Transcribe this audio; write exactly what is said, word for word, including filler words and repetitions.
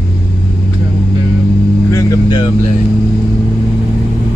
เครื่องเดิม เครื่องเดิมๆเลย